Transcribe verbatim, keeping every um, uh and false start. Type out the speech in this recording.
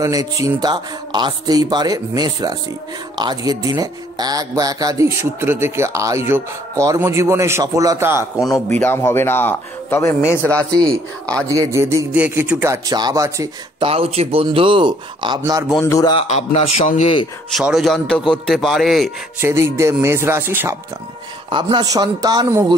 ধরনের চিন্তা আসতেই পারে মেষ রাশি। আজকের দিনে এক বা একাধিক সূত্র থেকে আয়োজক, কর্মজীবনে সফলতা কোনো বিরাম হবে না। তবে মেষ রাশি আজকে যেদিক দিয়ে কিছুটা চাপ আছে তা হচ্ছে বন্ধু, আপনার বন্ধুরা আপনার সঙ্গে ষড়যন্ত্র করতে পারে, সেদিক দিয়ে মেষ রাশি সাবধান। আপনার সন্তান মুখ।